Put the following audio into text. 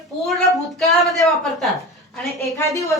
पूर्ण भूतकाळामध्ये वापरतात आणि एखादी वस्तू.